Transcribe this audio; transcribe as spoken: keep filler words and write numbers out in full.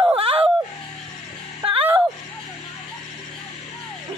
Au! Au!